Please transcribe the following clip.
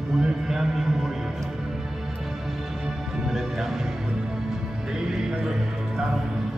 오늘 대한민국을 위하여, 오늘의 대한민국은 내일을 향해 나눠.